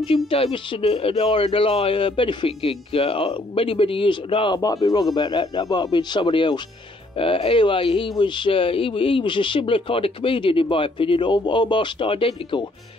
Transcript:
Jim Davis and RNLI benefit gig many, many years. No, I might be wrong about that. That might have been somebody else. Anyway, he was a similar kind of comedian, in my opinion, almost identical.